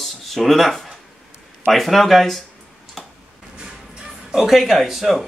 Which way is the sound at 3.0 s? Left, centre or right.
Centre.